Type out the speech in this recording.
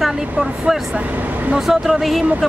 Salir por fuerza. Nosotros dijimos que